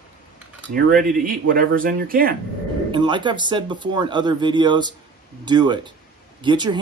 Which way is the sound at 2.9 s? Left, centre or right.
Centre.